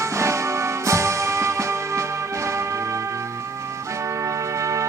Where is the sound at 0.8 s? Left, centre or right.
Right.